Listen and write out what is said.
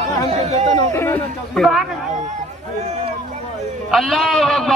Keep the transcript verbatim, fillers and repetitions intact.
अल्लाह।